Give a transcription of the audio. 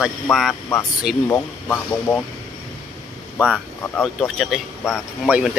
សាច់បាតបាទស៊ីនហ្មងបាទបងបងបាទអត់ឲ្យទាស់ចិត្តទេបាទថ្មីមែន។